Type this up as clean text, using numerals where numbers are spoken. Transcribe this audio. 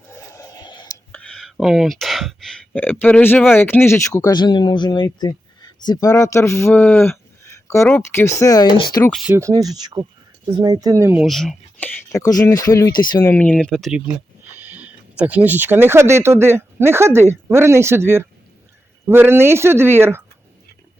От. Переживає, книжечку, каже, не можу знайти. Сепаратор в коробці, все, а інструкцію, книжечку знайти не можу. Так кажу, не хвилюйтесь, вона мені не потрібна. Так, книжечка, не ходи туди, не ходи, вернись у двір. Вернись у двір.